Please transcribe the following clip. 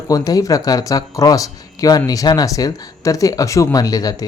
कोणत्याही प्रकारचा क्रॉस किंवा निशाण असेल तर ते अशुभ मानले जाते.